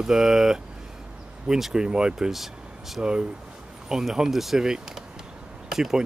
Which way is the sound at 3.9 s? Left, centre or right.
Centre.